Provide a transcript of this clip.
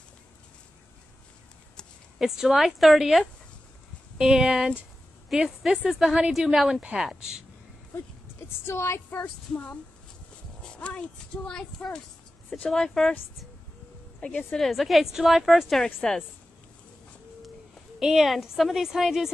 It's July 30th, and this is the honeydew melon patch. Look, it's July 1st, Mom. It's July 1st. Is it July 1st? I guess it is. Okay, it's July 1st, Eric says. And some of these honeydews